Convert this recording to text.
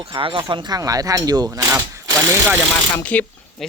กค้าก็ค่อนข้างหลายท่านอยู่นะครับ วันนี้ก็จะมาทำคลิปใน